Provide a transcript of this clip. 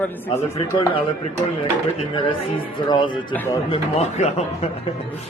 Але прикольно, якби і не расист зразу, типу, одним махом.